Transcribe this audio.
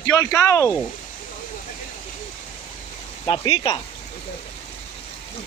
Metió al cabo. La pica.